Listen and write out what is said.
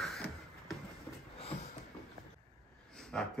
Back.